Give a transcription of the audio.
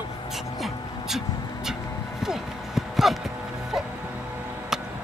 1, 2, 3, 4, 4.